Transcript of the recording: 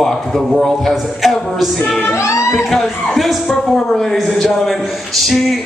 The world has ever seen. Because this performer, ladies and gentlemen, she